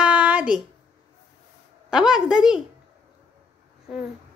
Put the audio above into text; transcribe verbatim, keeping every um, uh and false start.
Daddy. Tawag, Daddy. Hmm.